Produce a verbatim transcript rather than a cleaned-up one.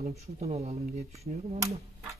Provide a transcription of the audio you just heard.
Şuradan alalım diye düşünüyorum ama.